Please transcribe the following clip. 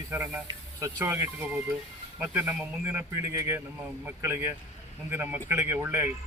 ಪರಿಸರನ ಸ್ವಚ್ಛವಾಗಿ ಇಟ್ಕೋಬೋದು. ಮತ್ತು ನಮ್ಮ ಮುಂದಿನ ಪೀಳಿಗೆಗೆ, ನಮ್ಮ ಮಕ್ಕಳಿಗೆ, ಮುಂದಿನ ಮಕ್ಕಳಿಗೆ ಒಳ್ಳೆಯ.